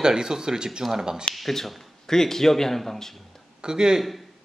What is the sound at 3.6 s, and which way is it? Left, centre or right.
Speech, centre.